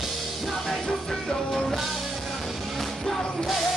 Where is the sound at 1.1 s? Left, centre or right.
Centre.